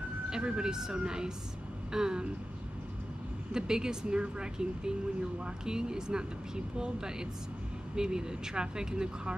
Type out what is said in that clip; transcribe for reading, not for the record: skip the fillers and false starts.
Everybody's so nice. The biggest nerve-wracking thing when you're walking is not the people, but it's maybe the traffic and the cars.